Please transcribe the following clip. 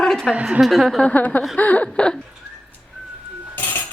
잘 지켜서.